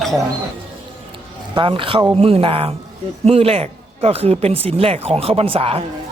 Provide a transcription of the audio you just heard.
ทอง ตานข้าวมื้อนา มื้อแรกก็คือเป็นศีลแรกของเข้าพรรษา